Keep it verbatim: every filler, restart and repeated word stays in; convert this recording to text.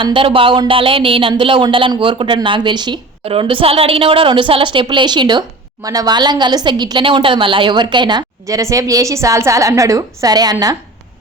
అందరూ బాగుండాలి, నేను అందులో ఉండాలని కోరుకుంటాడు నాకు తెలిసి. రెండు సార్లు అడిగినా కూడా రెండు సార్లు స్టెప్పులు వేసిండు. మన వాళ్ళని కలిస్తే గిట్లనే ఉంటది మళ్ళీ ఎవరికైనా. జరసేపు చేసి సాలు సాలు అన్నాడు. సరే అన్న.